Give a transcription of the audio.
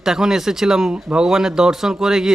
এখন এসেছিলাম ভগবানের দর্শন করে গিয়ে।